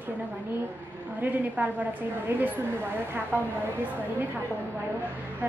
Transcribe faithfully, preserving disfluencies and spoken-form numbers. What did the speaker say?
थिएन भने रेडियो नेपालबाट चाहिँ धेरैले सुन्नुभयो, थाहा पाउनुभयो, देशभरि नै थाहा पाउनुभयो। र।